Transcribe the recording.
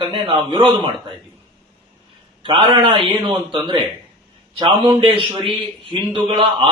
ನಾವು ವಿರೋಧ ಮಾಡ್ತಾ ಇದ್ದೀವಿ. ಕಾರಣ ಏನು ಅಂತಂದ್ರೆ, ಚಾಮುಂಡೇಶ್ವರಿ ಹಿಂದೂಗಳ.